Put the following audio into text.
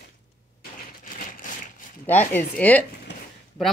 That is it. But I'm